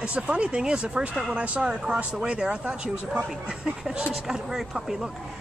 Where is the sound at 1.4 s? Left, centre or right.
Right.